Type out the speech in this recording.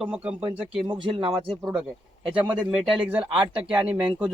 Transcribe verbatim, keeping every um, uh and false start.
कंपनीचं केमोक्झिल नावाचे प्रोडक्ट आहे. याच्यामध्ये मेटॅलिक्झल आठ टक्के आणि मँकोझेब.